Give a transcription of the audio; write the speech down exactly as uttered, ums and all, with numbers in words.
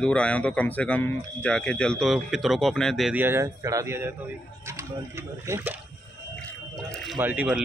दूर आया हूँ तो कम से कम जाके जल तो पितरों को अपने दे दिया जाए, चढ़ा दिया जाए। तो बाल्टी भर के बाल्टी भर।